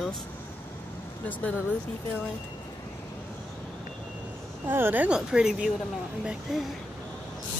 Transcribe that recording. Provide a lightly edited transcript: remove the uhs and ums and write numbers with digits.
This little loopy feeling. Oh, there go a pretty view of the mountain back there.